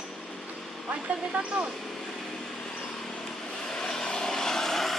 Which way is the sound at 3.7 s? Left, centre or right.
Centre.